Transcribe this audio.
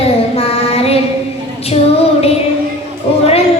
മാറിൽ ചൂടിൽ.